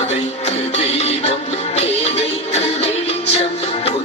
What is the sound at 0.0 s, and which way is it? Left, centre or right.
Music, left.